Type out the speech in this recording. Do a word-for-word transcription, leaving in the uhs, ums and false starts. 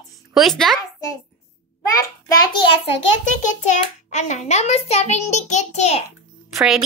Who is that? Red Freddy as a get to get here, and the number seven to get here. Freddy.